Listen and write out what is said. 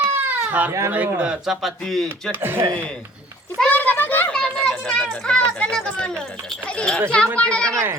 खार पुन्हा इकडं चपाती, चटणी. ती पोरगं बघा. खाली चहा तशी म्हणतेस का नाही?